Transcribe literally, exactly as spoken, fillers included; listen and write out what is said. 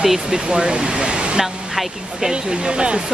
Days before ng hiking schedule nyo kasi.